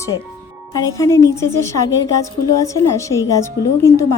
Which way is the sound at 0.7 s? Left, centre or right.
Centre.